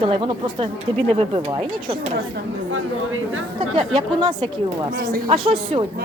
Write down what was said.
І воно просто тобі не вибиває. Нічого страшного. Так як у нас, як і у вас. А що сьогодні?